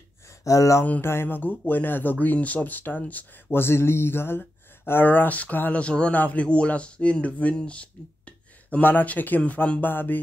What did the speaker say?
A long time ago, when the green substance was illegal, a rascal has run off the whole of St. Vincent. A man I check him from Barbados.